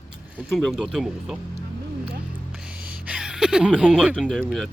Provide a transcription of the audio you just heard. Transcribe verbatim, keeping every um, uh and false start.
엄청 매운데 어떻게 먹었어? 안 매운데? 매운 것 같은데, 그냥.